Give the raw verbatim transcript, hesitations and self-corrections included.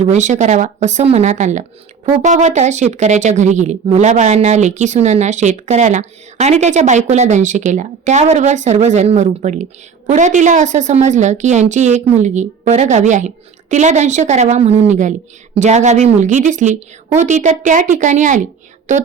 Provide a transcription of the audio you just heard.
निर्वंश करावा असं मनात आणलं. फोफावतच शेतकऱ्याच्या घरी गेली. मुलाबाळांना, लेकी सुनांना, शेतकऱ्याला आणि त्याच्या बायकोला दंश केला. त्याबरोबर सर्वजण मरून पडली. पुढे तिला असं समजलं की यांची एक मुलगी परगावी आहे. तिला दंश करावा म्हणून निघाली. ज्या गावी मुलगी दिसली होती तर त्या ठिकाणी आली. तो.